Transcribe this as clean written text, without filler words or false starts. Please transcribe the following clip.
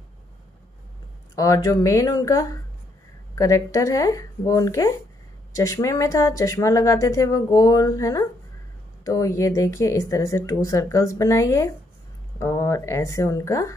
और जो मेन उनका करेक्टर है वो उनके चश्मे में था, चश्मा लगाते थे वो गोल, है ना। तो ये देखिए इस तरह से टू सर्कल्स बनाइए और ऐसे उनका।